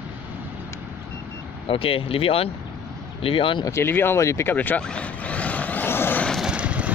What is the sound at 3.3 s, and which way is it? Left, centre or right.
Speech, left.